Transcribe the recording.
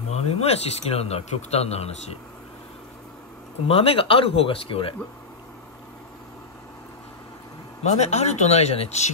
豆もやし好きなんだ、極端な話。豆がある方が好き、俺。豆あるとないじゃね、違